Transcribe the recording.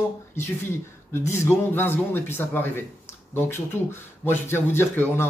Il suffit de 10 secondes, 20 secondes et puis ça peut arriver. Donc surtout, moi je tiens à vous dire qu'on a